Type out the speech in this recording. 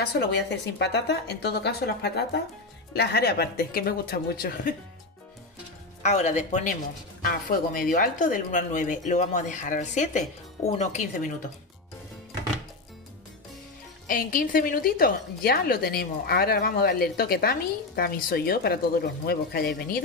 Caso lo voy a hacer sin patata, en todo caso las patatas las haré aparte, que me gusta mucho. Ahora disponemos a fuego medio alto del 1 al 9, lo vamos a dejar al 7, unos 15 minutos. En 15 minutitos ya lo tenemos. Ahora vamos a darle el toque Tami. Tami soy yo para todos los nuevos que hayáis venido.